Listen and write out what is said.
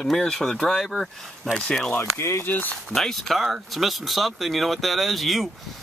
Mirrors for the driver, nice analog gauges, nice car. It's missing something, you know what that is? You.